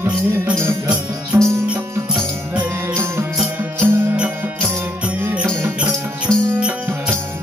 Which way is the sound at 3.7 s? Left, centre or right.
Right.